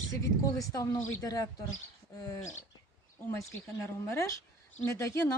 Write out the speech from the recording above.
Відколи став новий директор Уманських енергомереж, не дає нам.